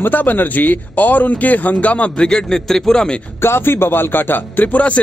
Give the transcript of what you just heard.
ममता बनर्जी और उनके हंगामा ब्रिगेड ने त्रिपुरा में काफी बवाल काटा। त्रिपुरा से।